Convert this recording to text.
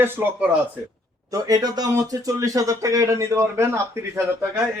Lock করা আছে। তো এটার দাম হচ্ছে 40,000 টাকা, এটা নিতে পারবেন 38,000 টাকায়।